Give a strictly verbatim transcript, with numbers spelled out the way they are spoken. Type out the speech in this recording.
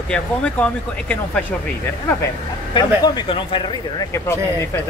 Che come comico e che non faccio ridere. E vabbè, per Vabbè. un comico non fare ridere non è che proprio Sì. un difetto.